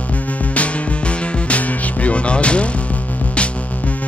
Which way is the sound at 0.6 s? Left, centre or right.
Left.